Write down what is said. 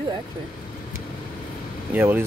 Actually. Yeah, well, he's.